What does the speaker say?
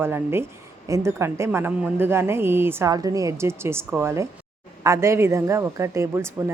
ఎందుకంటే మనం ముందుగానే ఈ సాల్ట్ని అడ్జస్ట్ చేసుకోవాలి. అదేవిధంగా 1 టేబుల్ స్పూన్.